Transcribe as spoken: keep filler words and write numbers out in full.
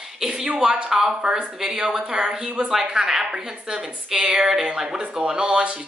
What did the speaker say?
If you watch our first video with her, he was like kind of apprehensive and scared and like, what is going on? She's